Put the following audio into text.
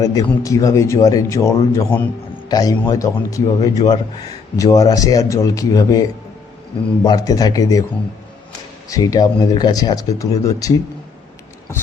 দেখুন কীভাবে জোয়ারের জল যখন টাইম হয় তখন কীভাবে জোয়ার জোয়ার আসে আর জল কীভাবে বাড়তে থাকে দেখুন, সেইটা আপনাদের কাছে আজকে তুলে ধরছি।